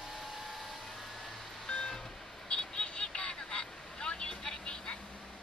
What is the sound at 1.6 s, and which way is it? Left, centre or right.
Vehicle, centre.